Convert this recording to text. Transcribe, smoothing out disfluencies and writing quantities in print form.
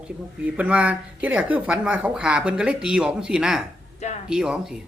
66 ปีเพิ่นว่าที่แรกคือฝันว่าเขาฆ่าเพิ่นก็เลยตีออกจังซี่นะ จ้า ตีออกจังซี่